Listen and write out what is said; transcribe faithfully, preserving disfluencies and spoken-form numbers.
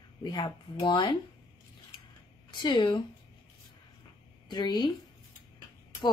We have one, two, three,